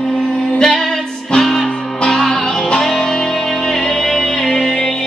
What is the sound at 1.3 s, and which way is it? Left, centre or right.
Music, centre.